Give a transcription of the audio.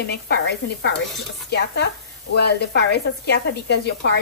Make fried rice and the fried rice scatter. Well, the fried rice is scatter because your part.